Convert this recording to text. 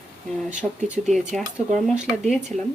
সব কিছু দিয়েছি। আস্ত গরম মশলা দিয়েছিলাম।